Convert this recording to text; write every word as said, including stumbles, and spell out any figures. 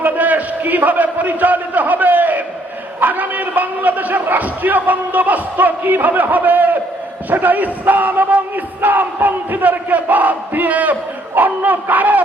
বাংলাদেশ কিভাবে পরিচালিত হবে, আগামীর বাংলাদেশের রাষ্ট্রীয় বন্দোবস্ত কিভাবে হবে, সেটা ইসলাম এবং ইসলামপন্থীদেরকে বাদ দিয়ে অন্য কারো।